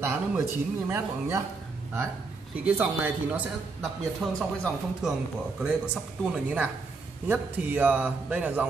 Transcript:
8 đến 19 mm mọi người nhá. Đấy. Thì cái dòng này thì nó sẽ đặc biệt hơn so với dòng thông thường của Clay của Sharptool là như thế nào. Thứ nhất thì đây là dòng.